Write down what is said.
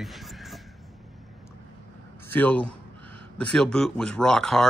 The field boot was rock hard.